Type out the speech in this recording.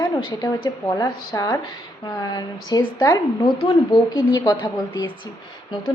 জানো, সেটা হচ্ছে পলাশ সার শেষদার নতুন বউকে নিয়ে কথা বলতে এসেছি। নতুন।